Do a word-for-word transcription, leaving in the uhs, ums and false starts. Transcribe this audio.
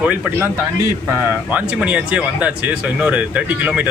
கோயில்பட்டிலாம் தாண்டி இப்போ வாஞ்சிமணியாச்சியே வந்தாச்சு. ஸோ இன்னொரு தேர்ட்டி கிலோமீட்டர்.